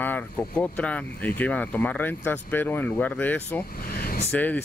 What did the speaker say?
Cocotra y que iban a tomar rentas, pero en lugar de eso se